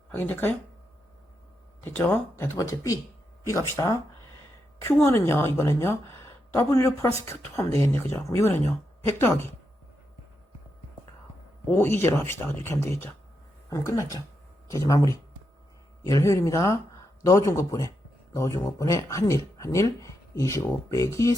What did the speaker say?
확인될까요? 됐죠? 자, 두 번째 B. B 갑시다. Q1은요, 이번엔요, W 플러스 Q2 하면 되겠네. 그죠? 그럼 이번엔요, 100 더하기 5, 2, 0 합시다. 이렇게 하면 되겠죠? 그러면 끝났죠? 자, 이제 마무리. 열 효율입니다. 넣어준 것분에 한 일, 25 빼기.